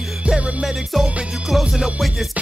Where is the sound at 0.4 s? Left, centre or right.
Right.